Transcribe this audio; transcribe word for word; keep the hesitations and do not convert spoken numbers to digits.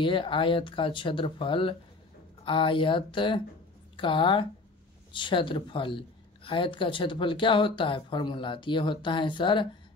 आयत का क्षेत्रफल, आयत का क्षेत्रफल, आयत का क्षेत्रफल क्या होता है फॉर्मूला, तो ये होता है सर।